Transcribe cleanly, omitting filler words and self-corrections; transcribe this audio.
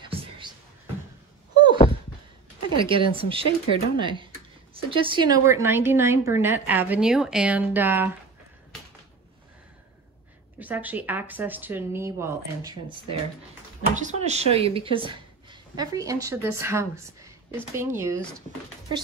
Upstairs. Whew. I gotta get in some shape here, don't I? So just so you know, we're at 99 Burnett Avenue, and there's actually access to a knee wall entrance there. And I just want to show you because every inch of this house is being used for